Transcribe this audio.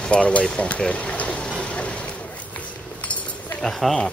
Far away from here. Aha.